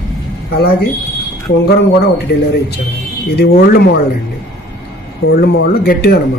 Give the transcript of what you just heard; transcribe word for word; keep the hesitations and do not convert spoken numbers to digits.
అలాగే ఉంగరం కూడా ఒకటి డెలివరీ ఇచ్చారు. ఇది ఓల్డ్ మోడల్ అండి. ఓల్డ్ మోడల్ గట్టిది అనమాట.